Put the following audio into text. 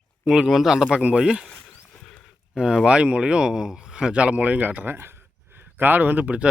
உங்களுக்கு வந்து அந்த பக்கம் போய் வாய் மூலையும் ஜல மூலையும் காட்டுறேன். காடு வந்து இப்படி தான்.